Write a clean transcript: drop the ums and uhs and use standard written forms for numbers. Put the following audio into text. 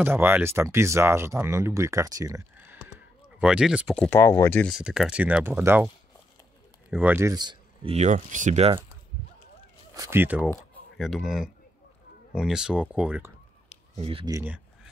Продавались там пейзажи, там, ну, любые картины. Владелец покупал, владелец этой картины обладал, и владелец ее в себя впитывал. Я думаю, унесло коврик у Евгения.